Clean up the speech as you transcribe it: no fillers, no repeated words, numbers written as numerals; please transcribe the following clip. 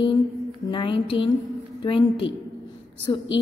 19, 20. So